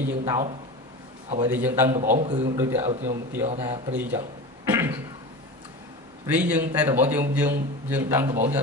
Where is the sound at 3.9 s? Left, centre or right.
Centre.